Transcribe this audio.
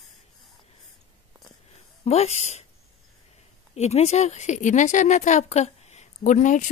बस इतना सा था आपका। Good night.